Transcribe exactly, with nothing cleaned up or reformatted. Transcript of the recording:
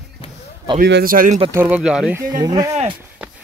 अभी वैसे शायद इन पत्थरों पर जा रहे हैं घूमने।